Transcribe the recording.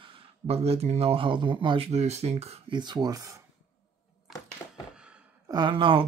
But let me know how much do you think it's worth. Now